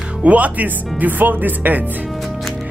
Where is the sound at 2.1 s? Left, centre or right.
Centre.